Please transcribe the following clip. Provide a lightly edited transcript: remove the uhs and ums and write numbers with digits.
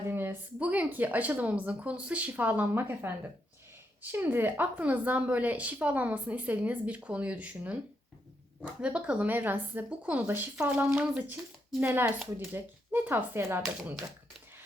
Geldiniz. Bugünkü açılımımızın konusu şifalanmak efendim. Şimdi aklınızdan böyle şifalanmasını istediğiniz bir konuyu düşünün. Ve bakalım evren size bu konuda şifalanmanız için neler söyleyecek, ne tavsiyelerde bulunacak.